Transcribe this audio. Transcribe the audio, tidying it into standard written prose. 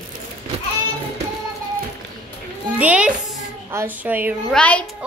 This, I'll show you right.